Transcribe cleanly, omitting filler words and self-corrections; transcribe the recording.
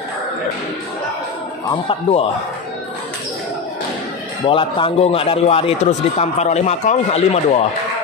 4-2. Bola tanggung dari Wadi terus ditampar oleh Makong. 5-2.